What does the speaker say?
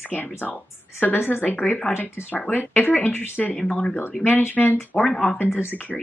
Scan results. So this is a great project to start with if you're interested in vulnerability management or in offensive security.